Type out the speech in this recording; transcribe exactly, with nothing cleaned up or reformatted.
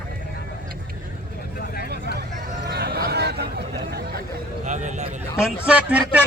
पंच फिरते.